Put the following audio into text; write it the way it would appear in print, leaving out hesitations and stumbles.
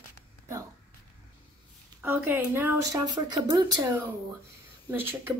Go. Okay, now it's time for Kabuto. Mr.